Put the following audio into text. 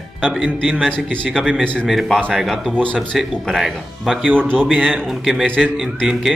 अब इन तीन में से किसी का भी मैसेज मेरे पास आएगा तो वो सबसे ऊपर आएगा, बाकी और जो भी हैं उनके मैसेज इन तीन के।